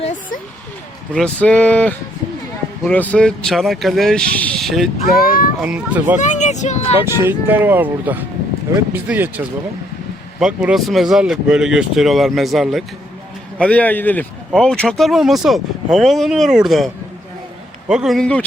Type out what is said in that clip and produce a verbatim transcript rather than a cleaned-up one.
Burası? Burası burası Çanakkale Şehitler Anıtı. Bak Geçiyorlar. Bak şehitler var burada. Evet, biz de geçeceğiz baba. Bak burası mezarlık, böyle gösteriyorlar mezarlık. Hadi ya gidelim. Aa, uçaklar var Masal. Havaalanı var orada. Bak önünde uçak.